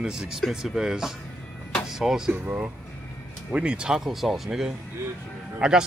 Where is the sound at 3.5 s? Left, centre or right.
Centre.